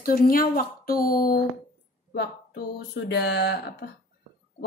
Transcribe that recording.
Teksturnya waktu sudah apa?